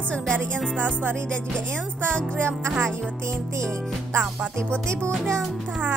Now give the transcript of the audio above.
Langsung dari Instastory dan juga Instagram Ayu Ting Ting, tanpa tipu-tipu dan tak